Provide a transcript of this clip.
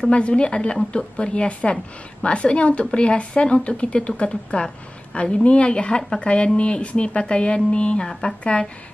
Kemazuli adalah untuk perhiasan. Maksudnya untuk perhiasan untuk kita tukar-tukar. Hari ni hari Ahad pakaian ni, Isnin pakaian ni, pakai.